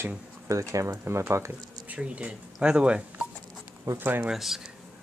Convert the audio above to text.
For the camera in my pocket. I'm sure you did. By the way, we're playing Risk.